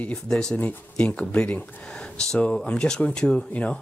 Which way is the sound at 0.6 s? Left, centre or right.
Left.